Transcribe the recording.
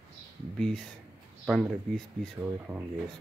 20, 15-20 piece हुए होंगे।